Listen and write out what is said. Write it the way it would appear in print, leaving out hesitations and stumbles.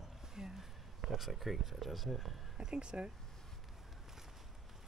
Yeah. Looks like creek, doesn't it? I think so.